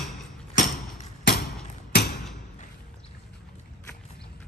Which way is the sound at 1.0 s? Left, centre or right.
Left.